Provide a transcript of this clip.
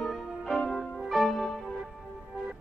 (no speech)